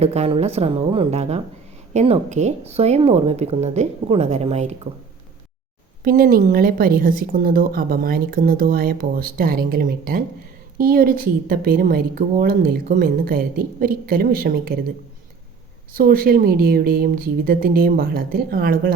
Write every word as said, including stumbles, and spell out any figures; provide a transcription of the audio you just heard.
എടുക്കാനുള്ള ശ്രമവും ഉണ്ടാകാം എന്നൊക്കെ സ്വയം ഓർമ്മിപ്പിക്കുന്നത് ഗുണകരമായിരിക്കും. പിന്നെ നിങ്ങളെ പരിഹസിക്കുന്നതോ അപമാനിക്കുന്നതോ ആയ പോസ്റ്റ് ആരെങ്കിലും ഇട്ടാൽ ഈ ഒരു ചീത്തപ്പേര് മരിക്കുവോളം നിൽക്കുമെന്ന് കരുതി ഒരിക്കലും വിഷമിക്കരുത്. സോഷ്യൽ മീഡിയയുടെയും ജീവിതത്തിന്റെയും ബഹളത്തിൽ ആളുകൾ.